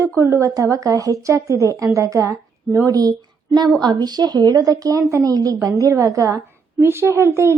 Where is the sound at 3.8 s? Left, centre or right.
Right.